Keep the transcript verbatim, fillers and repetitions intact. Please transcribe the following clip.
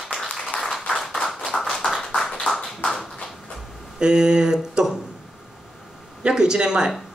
えー、っと約いちねんまえ。